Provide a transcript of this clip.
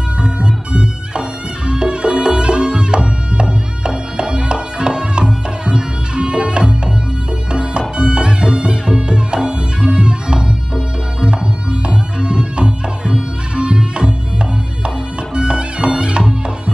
(no speech)